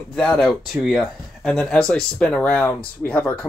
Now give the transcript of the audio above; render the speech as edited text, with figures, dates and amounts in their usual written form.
That out to you. And then as I spin around, we have our